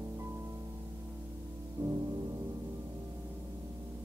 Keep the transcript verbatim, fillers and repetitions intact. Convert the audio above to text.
(no speech)